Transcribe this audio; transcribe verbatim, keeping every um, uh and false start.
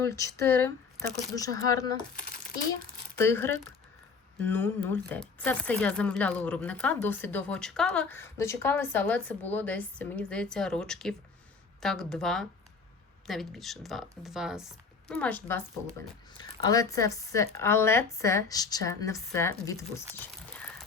нуль чотири, також дуже гарно. І тигрик нуль нуль дев'ять. Це все я замовляла у виробника, досить довго чекала, дочекалася, але це було десь, мені здається, рочків так два, навіть більше, два, два, ну майже два з половиною. Але це все, але це ще не все від Вустіч.